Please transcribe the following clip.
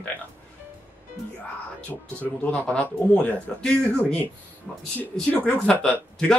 たいな。いやー、ちょっとそれもどうなのかなって思うじゃないですか。っていうふうに、視力良くなった手軽。